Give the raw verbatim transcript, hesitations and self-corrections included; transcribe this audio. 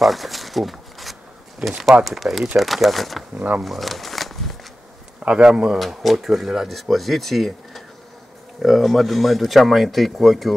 Fac cum? Prin spate pe aici, chiar n-am, aveam ochiurile la dispoziție. Mă, mă duceam mai întâi cu ochiul.